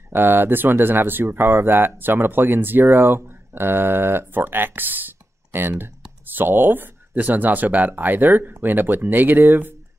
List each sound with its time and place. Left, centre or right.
0.1 s speech: right